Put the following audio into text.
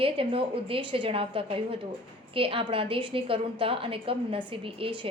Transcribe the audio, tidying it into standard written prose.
તેમનો ઉદ્દેશ જણાવતા કહ્યું હતું કે આપણા દેશની કરુણતા અને કમનસીબી એ છે.